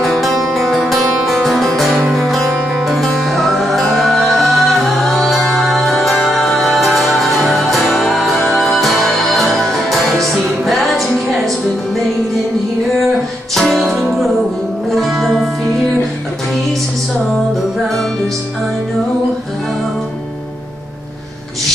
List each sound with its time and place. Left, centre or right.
0.0 s music: centre
13.6 s music: centre
17.3 s music: centre